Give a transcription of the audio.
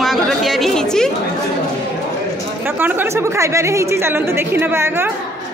ନୂଆ ଘର ତିଆରି ହେଇଛି। ତ କ'ଣ କ'ଣ ସବୁ ଖାଇବାରେ ହେଇଛି, ଚାଲନ୍ତୁ ଦେଖିନେବା ଆଗ।